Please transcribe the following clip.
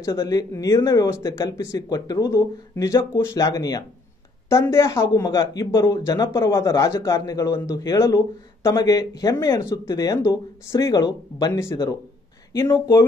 ವೆಚ್ಚದಲ್ಲಿ ನೀರಿನ ವ್ಯವಸ್ಥೆ ಕಲ್ಪಿಸಿ ಕೊಟ್ಟಿರುವುದು ನಿಜಕ್ಕೂ ಶ್ಲಾಘನೀಯ. ತಂದೆ ಹಾಗೂ ಮಗ ಇಬ್ಬರು ಜನಪರವಾದ ರಾಜಕಾರಣಿಗಳು ಎಂದು ಹೇಳಲು ತಮಗೆ ಹೆಮ್ಮೆ ಅನಿಸುತ್ತಿದೆ ಎಂದು ಶ್ರೀಗಳು ಬಣ್ಣಿಸಿದರು. ಇನ್ನು ಕೋವಿಡ್.